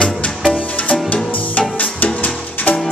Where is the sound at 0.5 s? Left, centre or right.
Left.